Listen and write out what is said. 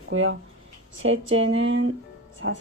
고요. 셋째는